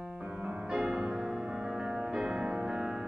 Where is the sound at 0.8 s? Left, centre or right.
Centre.